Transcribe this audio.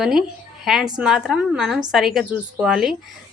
Hands మాత్రం మనం సరిగ్గా చూసుకోవాలి.